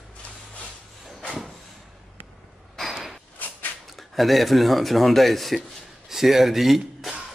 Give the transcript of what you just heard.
هذايا في الهونداي CRDi.